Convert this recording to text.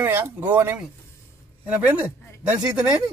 නෙමෙයි ආ, ගෝවා නෙමෙයි. එහෙනම් පේන්නද? දැන් සීත නෑනේ.